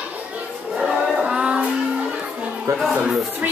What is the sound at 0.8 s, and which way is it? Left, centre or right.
Music, centre.